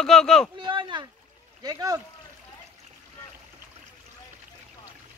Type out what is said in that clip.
Go, go! Leona! Jacob!